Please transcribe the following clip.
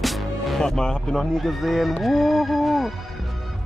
Schaut mal, habt ihr noch nie gesehen. Wuhu.